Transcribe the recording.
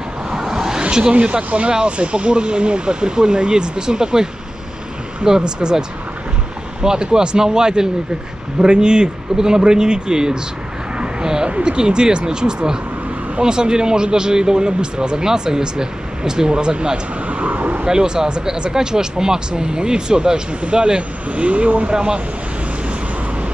Что-то он мне так понравился, и по городу на нем так прикольно ездить. То есть он такой, как это сказать, такой основательный, как броневик, как будто на броневике едешь. Ну, такие интересные чувства. Он на самом деле может даже и довольно быстро разогнаться, если его разогнать. Колеса закачиваешь по максимуму и все, давишь на педали, и он прямо.